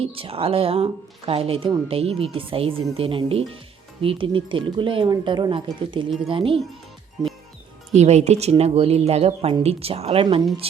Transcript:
చాలా కాయలు అయితే ఉంటాయి. వీటి సైజ్ ఇంతేనండి. వీటిని తెలుగులో ఏమంటారో నాకైతే తెలియదు, కానీ ఇవైతే చిన్న గోళీల్లాగా పండి చాలా మంచి.